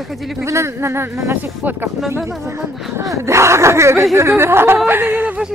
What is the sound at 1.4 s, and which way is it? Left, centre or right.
Speech, right.